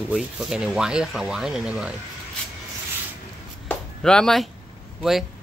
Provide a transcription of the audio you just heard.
Quý có cây này quái, rất là quái nè anh em ơi. Rồi em ơi, Quyên.